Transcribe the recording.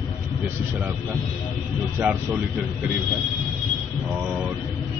देसी शराब का, जो 400 लीटर के करीब है। और।